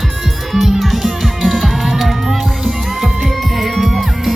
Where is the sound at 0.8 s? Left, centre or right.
Centre.